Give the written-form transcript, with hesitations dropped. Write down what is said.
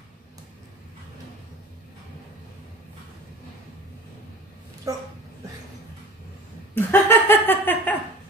Oh.